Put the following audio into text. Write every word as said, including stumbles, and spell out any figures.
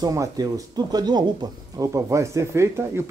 São Mateus. Tudo por causa de uma U P A. A U P A vai ser feita e o